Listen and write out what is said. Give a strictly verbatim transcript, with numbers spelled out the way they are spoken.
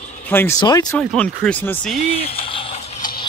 Playing Sideswipe on Christmas Eve.